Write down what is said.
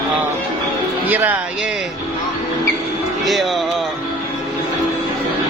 Oh. Tira, yeah. Yeah, oo.